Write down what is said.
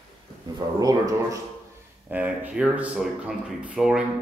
We have our roller doors here, so concrete flooring.